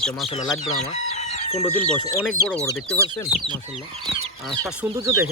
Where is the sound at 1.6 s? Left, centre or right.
Centre.